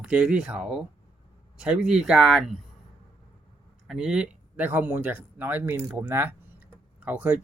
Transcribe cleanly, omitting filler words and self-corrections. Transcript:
เก๊ที่เขา ใช้วิธีการ อันนี้ได้ข้อมูลจากน้องแอดมินผมนะ เขาเคย